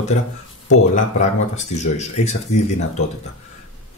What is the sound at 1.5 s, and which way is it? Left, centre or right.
Speech, centre.